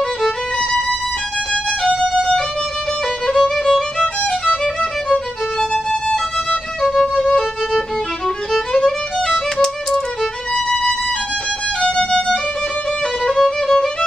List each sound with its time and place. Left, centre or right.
1.5 s violin: left
3.3 s music: centre
5.1 s violin: centre
13.2 s music: centre